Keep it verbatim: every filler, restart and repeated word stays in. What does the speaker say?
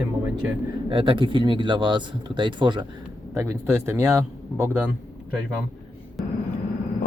Tym momencie e, taki filmik dla Was tutaj tworzę. Tak więc to jestem ja, Bogdan. Cześć Wam.